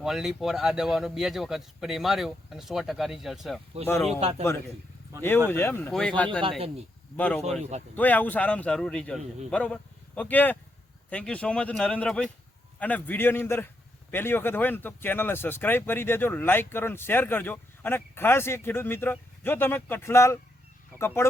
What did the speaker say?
Only for આ દવાનો બે જ વખત સ્પ્રે માર્યો અને 100% રિઝલ્ટ છે. કોઈ સોનિયું ખાતર નથી. એવું છે એમ ને? કોઈ ખાતર નહીં. બરોબર છે. તોય આવું સારામાં સારું રિઝલ્ટ છે. બરોબર. Okay, thank you so much Narendrabhai. અને વિડીયોની અંદર પહેલી વખત હોય ને તો ચેનલને સબસ્ક્રાઇબ કરી દેજો, લાઇક કરો અને શેર કરજો. અને ખાસ એક ખેડૂત મિત્ર, જો તમે કઠલાલ કપડ.